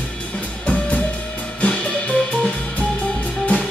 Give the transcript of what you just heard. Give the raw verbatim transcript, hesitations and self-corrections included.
(no speech)